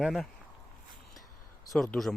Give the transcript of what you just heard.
Мене. Сорт дуже.